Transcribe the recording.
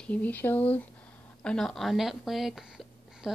TV shows are not on Netflix. So.